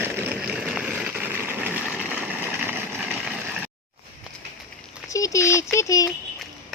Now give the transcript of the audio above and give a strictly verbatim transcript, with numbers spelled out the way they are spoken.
চিঠি চিঠি।